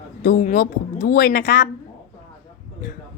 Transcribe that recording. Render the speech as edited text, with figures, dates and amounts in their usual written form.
ดูงบผมด้วยนะครับ